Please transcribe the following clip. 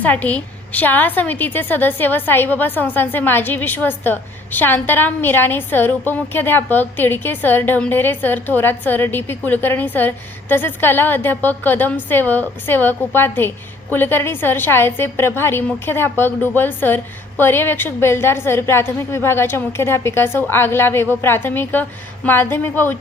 साठी शाळा समितीचे सदस्य व साईबाबा संस्थानचे माजी विश्वस्त Shantaram मिराणे sir, उपमुख्याध्यापक Tidke sir, Dhamdhere sir, Thorat sir, DP Kulkarni sir तसेच कला अध्यापक कदम, सेवक उपाध्ये, कुलकर्णी सर, शाळेचे प्रभारी मुख्याध्यापक डुबल सर, पर्यवेक्षक बेलदार सर, प्राथमिक विभागाच्या मुख्याध्यापिका सौ आगलावे व प्राथमिक, माध्यमिक व उच्च.